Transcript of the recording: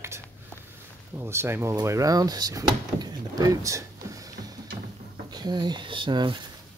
All the same all the way round. See if we can get in the boot. Okay, so.